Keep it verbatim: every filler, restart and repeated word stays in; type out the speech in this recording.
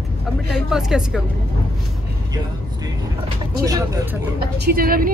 अब मैं time pass कैसे करूँगी? अच्छी जगह, अच्छी जगह भी नहीं।